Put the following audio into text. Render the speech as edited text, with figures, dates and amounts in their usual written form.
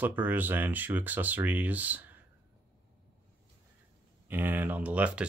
Slippers and shoe accessories. And on the left, it